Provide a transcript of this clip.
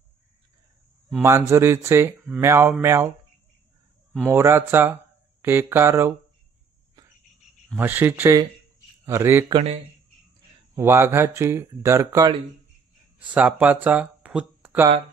मांजरीचे म्याव म्याव, मोराचा केकारव, म्हशीचे रेकणे, वाघाची डरकाळी, सापाचा फुत्कार.